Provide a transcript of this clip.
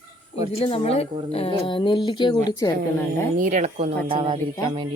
ഇതിൽ നമ്മൾ നെല്ലിക്ക കൂടി ചേർക്കുന്നുണ്ട്, നീരിളക്കമൊന്നും ഉണ്ടാവാതിരിക്കാൻ വേണ്ടി.